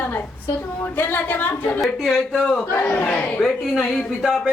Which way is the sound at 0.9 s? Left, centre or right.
Left.